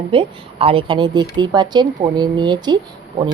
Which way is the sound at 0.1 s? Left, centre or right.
Right.